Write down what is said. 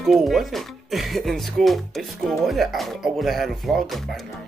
School wasn't in school. If school wasn't out, I would have had a vlog up by now.